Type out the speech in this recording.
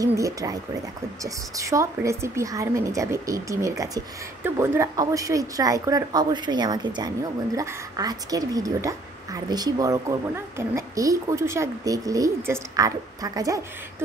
ডিম দিয়ে ট্রাই করে দেখো, জাস্ট সব রেসিপি হার মেনে যাবে এই ডিমের কাছে। তো বন্ধুরা অবশ্যই ট্রাই করার অবশ্যই আমাকে জানিও। বন্ধুরা আজকের ভিডিওটা আর বেশি বড় করব না, কেননা এই কচু শাক দেখলেই জাস্ট আর থাকা যায়। তো।